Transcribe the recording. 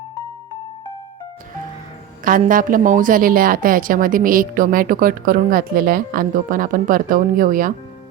कांदा आपला मऊ झालेला आहे. आता याच्यामध्ये मी एक टोमॅटो कट करून घातलेला आहे आणि तो पण आपण परतवून घेऊया.